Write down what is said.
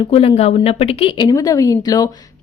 అనుకూలంగా ఉన్నప్పటికీ 8వ ఇంట్లో